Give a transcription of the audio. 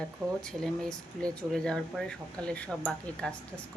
দেখো, ছেলে মেয়ে স্কুলে চলে যাওয়ার পরে সকালে সব বাকি কাজ টাজ।